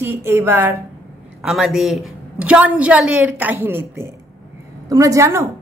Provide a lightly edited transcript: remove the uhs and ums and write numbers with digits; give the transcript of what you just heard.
এবার আমাদের জঞ্জালের কাহিনীতে। তোমরা জানো?